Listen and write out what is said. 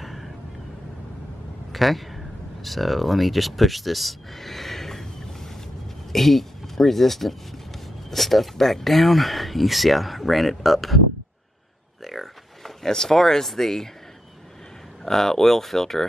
Okay, so let me just push this heat resistant stuff back down. You see I ran it up there. As far as the oil filter,